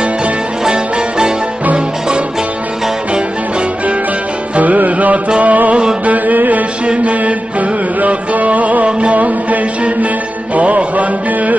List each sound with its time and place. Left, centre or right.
0.0 s music: right
4.6 s music: right